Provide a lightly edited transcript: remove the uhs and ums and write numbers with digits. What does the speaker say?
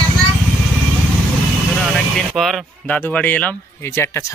অনেকদিন পর দাদু বাড়ি এলাম। এই যে একটা।